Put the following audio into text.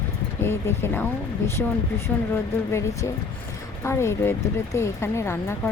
এই দেখে নাও, ভীষণ ভীষণ রোদ্দুর বেরিয়েছে। আর এই রোদ্দুরেতে এখানে রান্না করা।